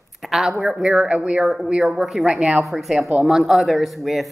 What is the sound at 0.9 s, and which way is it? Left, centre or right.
A woman's voice, right.